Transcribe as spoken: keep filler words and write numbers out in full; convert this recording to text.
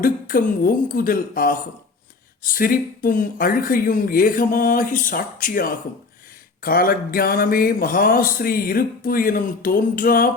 ஒடுக்கம் ஓங்குதல் ஆகும். சிரிப்பும் அழுகையும் ஏகமாகி சாட்சியாகும். காலஞானமே மகாஸ்ரீ இருப்பு எனும் தோன்றா.